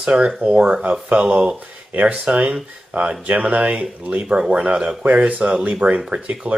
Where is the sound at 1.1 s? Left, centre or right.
Right.